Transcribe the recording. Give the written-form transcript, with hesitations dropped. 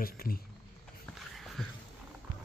Knie.